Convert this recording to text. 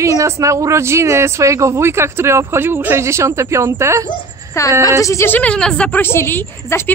Nas na urodziny swojego wujka, który obchodził 65. Tak, bardzo się cieszymy, że nas zaprosili.